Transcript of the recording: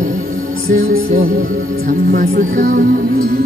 相信沉默是金。